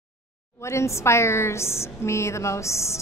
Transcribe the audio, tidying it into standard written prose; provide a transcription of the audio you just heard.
What inspires me the most?